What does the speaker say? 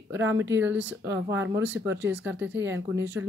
Raw materials farmers से purchase करते थे या इनको नेचुरल।